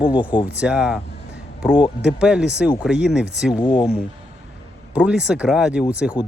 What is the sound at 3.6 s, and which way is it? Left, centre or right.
Speech, centre.